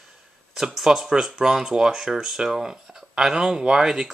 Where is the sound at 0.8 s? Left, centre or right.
Centre.